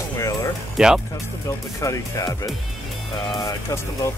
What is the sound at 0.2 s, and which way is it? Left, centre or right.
Music, left.